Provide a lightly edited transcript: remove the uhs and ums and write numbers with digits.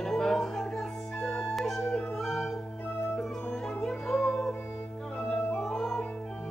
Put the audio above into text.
Jennifer. Oh, I got stuck. Can you pull? Put this one in. Can you pull? Go on then. Oh.